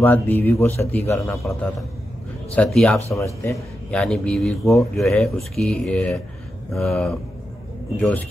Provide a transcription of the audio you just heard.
बाद बीवी को सती करना पड़ता था। सती आप समझते हैं, यानी बीवी को जो है उसकी जो उसकी।